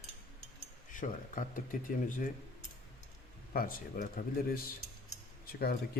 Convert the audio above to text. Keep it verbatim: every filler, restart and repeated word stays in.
Şöyle kattık tetiğimizi. Parçayı bırakabiliriz. Çıkardık.